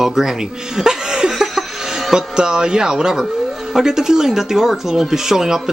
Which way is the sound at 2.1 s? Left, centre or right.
Centre.